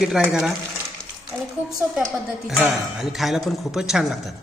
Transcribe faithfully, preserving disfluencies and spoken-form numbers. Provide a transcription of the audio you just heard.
Try करा. आणि खूप सोप्या पद्धतीने. हां, आणि खायला पण खूपच छान लागतात.